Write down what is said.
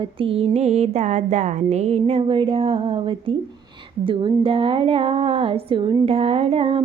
ને દાદાને નવડાવતી, દુંદાળા સુંઢાળા.